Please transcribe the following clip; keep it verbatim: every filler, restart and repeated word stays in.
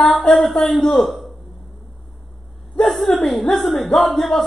Everything good. Listen to me. Listen to me. God give us.